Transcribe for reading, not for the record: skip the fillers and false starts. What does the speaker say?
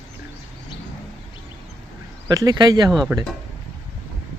એટલી ખાઈ જાઉં આપણે.